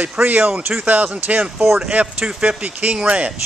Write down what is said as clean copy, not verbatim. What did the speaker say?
A pre-owned 2010 Ford F-250 King Ranch.